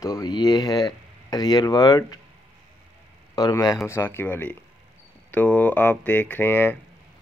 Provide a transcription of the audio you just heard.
तो ये है रियल वर्ल्ड और मैं हूँ साकिब अली। तो आप देख रहे हैं।